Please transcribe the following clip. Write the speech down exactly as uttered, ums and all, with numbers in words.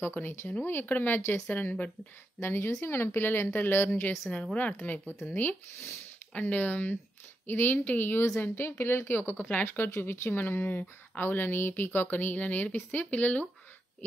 అని ఇచ్చారు. ఎక్కడ మ్యాచ్ చేస్తారని బట్టి దాన్ని చూసి మనం పిల్లలు ఎంత లెర్న్ చేస్తున్నారు కూడా అర్థమైపోతుంది. అండ్ ఇదేంటి యూజ్ అంటే పిల్లలకి ఒక్కొక్క ఫ్లాష్ కార్డ్ చూపించి మనము ఆవులని, పీకాక్ అని ఇలా నేర్పిస్తే పిల్లలు.